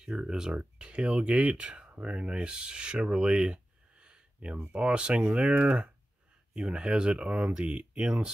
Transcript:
Here is our tailgate. Very nice Chevrolet embossing there. Even has it on the inside.